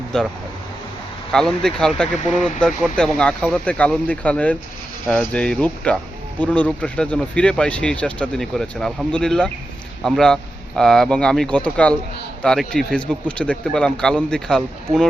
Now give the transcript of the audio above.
উদ্ধার হয়। কালন্দী খালটাকে পুনরুদ্ধার করতে এবং আখাউড়াতে কালন্দী খালের যে রূপটা, পুরনো রূপটা সেটার জন্য ফিরে পাই, সেই চেষ্টা তিনি করেছেন। আলহামদুলিল্লাহ আমরা এবং আমি গতকাল তার একটি ফেসবুক পোস্টে দেখতে পেলাম কালন্দী খাল।